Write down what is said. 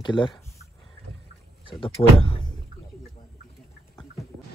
Killer. सो आतां पळोवया.